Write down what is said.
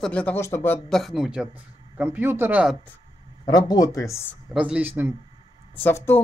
Для того, чтобы отдохнуть от компьютера, от работы с различным софтом.